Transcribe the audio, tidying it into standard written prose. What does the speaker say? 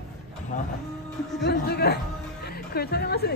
지금 그걸 촬영하시는.